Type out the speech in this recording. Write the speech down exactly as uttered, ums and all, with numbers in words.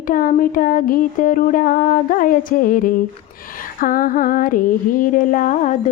મીઠા મીઠા ગીત રૂડા ગાય છે રે. હા હા રે હીરલા.